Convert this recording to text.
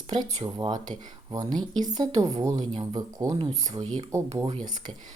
Працювати. Вони із задоволенням виконують свої обов'язки.